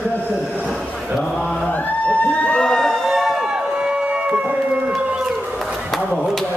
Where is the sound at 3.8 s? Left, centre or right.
Centre.